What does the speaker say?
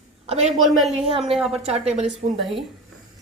अब एक बोल में लिए है हमने यहाँ पर 4 टेबल स्पून दही।